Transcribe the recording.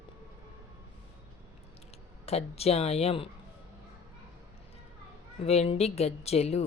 కజ్జాయం, వెండి గజ్జెలు.